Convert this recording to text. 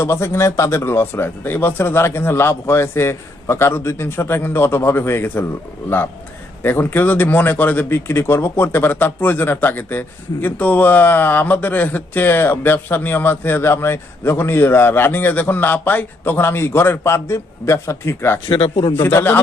বছর কিনে তাদের লস রয়েছে। তো এই বছরে যারা কিনছে লাভ হয়েছে, বা কারো 200-300 টাকা কিন্তু অটোভাবে হয়ে গেছে লাভ। এখন কেউ যদি মনে করে যে বিক্রি করব, করতে পারে তার প্রয়োজনের তাগিদে। কিন্তু আমাদের হচ্ছে ব্যবসার নিয়ম আছে যে আমরা যখন রানিং এ যখন না পাই তখন আমি ঘরের পাট দিয়ে ব্যবসা ঠিক রাখি, সেটা পূরণ। সেটা।